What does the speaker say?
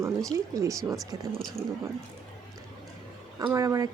মানুষই ইলিশ মাছ খেতে পছন্দ করে। আমার আবার।